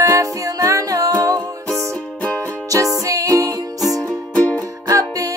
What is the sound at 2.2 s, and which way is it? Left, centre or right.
Music, centre.